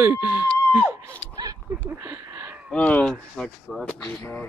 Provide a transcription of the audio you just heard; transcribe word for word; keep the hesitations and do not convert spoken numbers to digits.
Oh, I'm excited, dude, now.